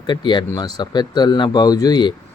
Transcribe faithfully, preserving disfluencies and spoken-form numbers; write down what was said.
Market યાર્ડમાં સફેદ તલના ભાવ જોઈએ.